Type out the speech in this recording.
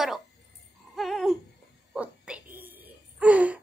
करो। ओ तेरी।